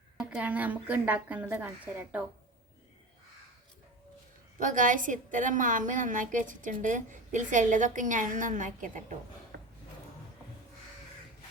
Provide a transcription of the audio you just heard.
ഒക്കെയാണ് നമുക്ക് ഉണ്ടാക്കുന്നത്, കാണിച്ചു തരാം കേട്ടോ. അപ്പോൾ ഗായ്സ്, ഇത്ര മാമി നന്നാക്കി വെച്ചിട്ടുണ്ട്. ഇതിൽ ചിലതൊക്കെ ഞാൻ നന്നാക്കിയത് കേട്ടോ.